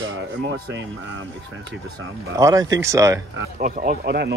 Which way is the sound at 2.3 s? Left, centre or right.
Centre.